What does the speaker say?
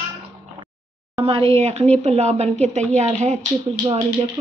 हमारे यखनी पुलाव बनके तैयार है। अच्छी खुशबू आ रही देखो।